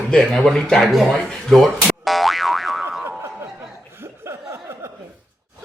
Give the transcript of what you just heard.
เด็ดนะวันนี้จ่ายกูน้อยโดด